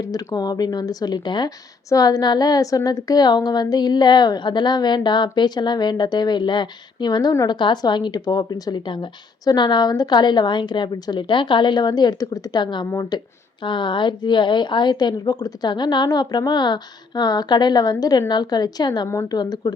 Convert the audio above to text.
இருந்திருக்கும் அப்படின்னு வந்து சொல்லிட்டேன். ஸோ அதனால சொன்னதுக்கு அவங்க வந்து இல்லை அதெல்லாம் வேண்டாம், பேச்செல்லாம் வேண்டாம், தேவையில்லை, நீ வந்து உன்னோட காசு வாங்கிட்டு போ அப்படின்னு சொல்லிட்டாங்க. ஸோ நான் வந்து காலையில் வாங்கிக்கிறேன் அப்படின்னு சொல்லிட்டேன். காலையில் வந்து எடுத்து கொடுத்துட்டாங்க அமௌண்ட்டு. 1500 ரூபா கொடுத்துட்டாங்க. நானும் அப்புறமா கடையில் வந்து 2 நாள் கழித்து அந்த அமௌண்ட்டு வந்து.